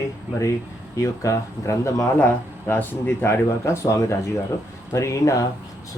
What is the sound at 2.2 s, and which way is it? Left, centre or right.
A man's voice, left.